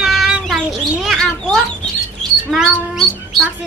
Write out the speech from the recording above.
Kali ini aku mau vaksin.